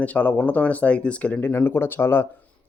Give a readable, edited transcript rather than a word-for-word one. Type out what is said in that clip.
చాలా ఉన్నతమైన స్థాయికి తీసుకెళ్ళింది. నన్ను కూడా చాలా.